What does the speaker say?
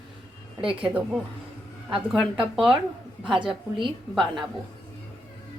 রেখে দেবো। আধ ঘন্টা পর ভাজা পুলি বানাবো।